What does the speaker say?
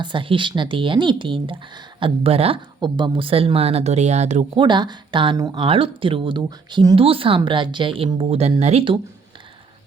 ಸಹಿಷ್ಣುತೆಯ ನೀತಿಯಿಂದ. ಅಕ್ಬರ ಒಬ್ಬ ಮುಸಲ್ಮಾನ ದೊರೆಯಾದರೂ ಕೂಡ ತಾನು ಆಳುತ್ತಿರುವುದು ಹಿಂದೂ ಸಾಮ್ರಾಜ್ಯ ಎಂಬುದನ್ನರಿತು.